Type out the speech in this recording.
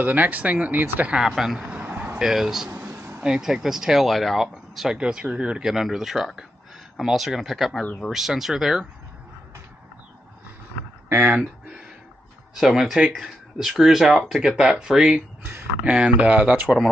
The next thing that needs to happen is I need to take this tail light out so I go through here to get under the truck. I'm also going to pick up my reverse sensor there. And so I'm going to take the screws out to get that free, and that's what I'm going to